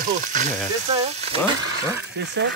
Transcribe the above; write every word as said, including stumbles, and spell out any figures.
예. 됐어요? 어? 어? 됐어요?